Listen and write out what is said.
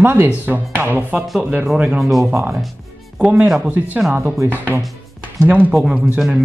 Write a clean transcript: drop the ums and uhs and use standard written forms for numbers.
Ma adesso, cavolo, ho fatto l'errore che non devo fare. Come era posizionato questo? Vediamo un po' come funziona il